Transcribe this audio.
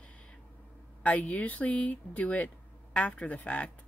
I usually do it after the fact.